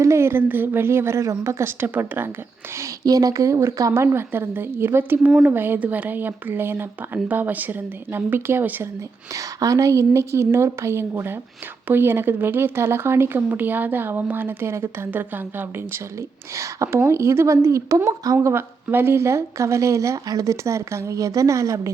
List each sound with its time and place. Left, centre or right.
0.0 s speech: right
3.0 s speech: right
9.3 s speech: right
16.6 s speech: right
18.4 s speech: right